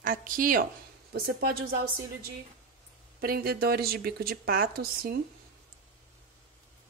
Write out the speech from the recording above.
Aqui, ó, você pode usar auxílio de prendedores de bico de pato, sim.